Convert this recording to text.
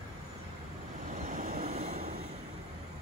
(no speech)